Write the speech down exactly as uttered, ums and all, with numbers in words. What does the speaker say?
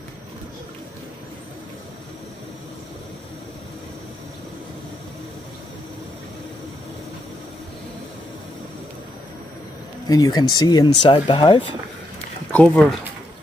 And you can see inside the hive. Cover.